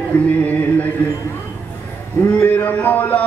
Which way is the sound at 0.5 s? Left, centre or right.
Centre.